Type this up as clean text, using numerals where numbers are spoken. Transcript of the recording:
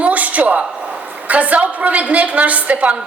Що казав провідник наш Степан.